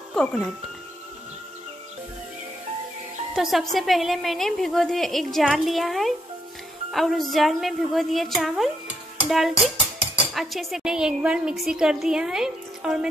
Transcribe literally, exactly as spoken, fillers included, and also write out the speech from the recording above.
Coconut. तो सबसे पहले मैंने भिगो दिए एक जार लिया है और उस जार में भिगो दिए चावल डाल के अच्छे से एक बार मिक्सी कर दिया है और मैं।